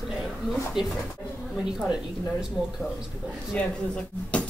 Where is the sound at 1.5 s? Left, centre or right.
Centre.